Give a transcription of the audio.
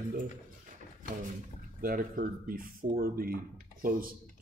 That occurred before the closed